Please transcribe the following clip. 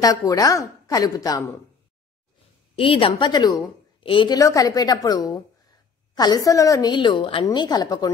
కూడా కలుపుతాము. ఈ దంపతులు ఏటిలో కలిపేటప్పుడు కలసలలో నీళ్లు అన్నీ కలపకుండా.